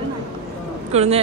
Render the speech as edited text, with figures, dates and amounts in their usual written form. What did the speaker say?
これね。